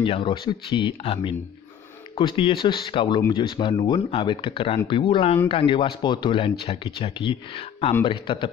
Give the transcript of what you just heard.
Yang Roh Suci. Amin. Gusti Yesus, kawula mujuk sembah nuwun awit kekeran piwulang kangge waspada lan jagi-jagi amrih tetep.